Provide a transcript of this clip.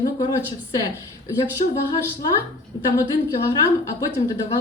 Ну, коротше, все. Якщо вага йшла, там 1 кілограм, а потім додавала.